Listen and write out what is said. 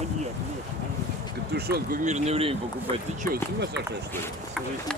Тушенку в мирное время покупать. Ты что, с ума сошел, что ли?